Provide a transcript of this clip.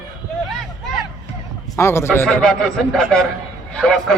আমার কথা শোনা। বাঁচিয়েছেন ঢাকার সমাজ।